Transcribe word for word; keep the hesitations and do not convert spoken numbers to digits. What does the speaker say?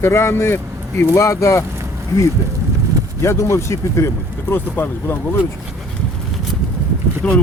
Ветерани і влада квіти. Я думаю, всі підтримують. Петро Степанович, Богдан Володимирович. Петро.